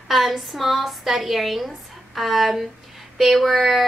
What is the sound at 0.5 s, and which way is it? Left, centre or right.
A woman's voice, centre.